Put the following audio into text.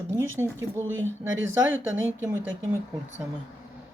Ніжненькі були. Нарізаю тоненькими такими кольцями.